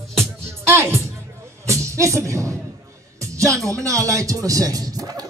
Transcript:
Hey, listen me. John, I'm not lie to you say.